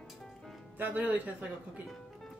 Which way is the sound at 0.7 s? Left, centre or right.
Right.